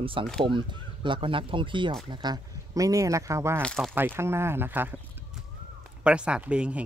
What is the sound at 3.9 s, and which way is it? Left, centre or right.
Speech, right.